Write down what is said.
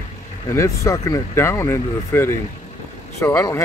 and it's sucking it down into the fitting. So I don't have